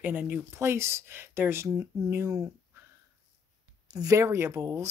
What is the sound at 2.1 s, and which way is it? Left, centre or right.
Speech, right.